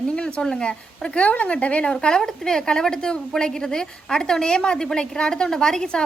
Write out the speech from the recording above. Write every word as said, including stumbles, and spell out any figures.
நீங்கள் சொல்லுங்க. ஒரு கேவலங்கட்ட வேலை, ஒரு களவெடுத்து களவெடுத்து பிழைக்கிறது, அடுத்தவனை ஏமாத்தி பிழைக்கிறது, அடுத்தவனை வரிக்கு.